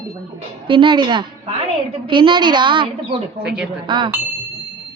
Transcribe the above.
பின்னாடி தான். பானை எடுத்து பின்னாடிடா. எடுத்து போடு. ஆ.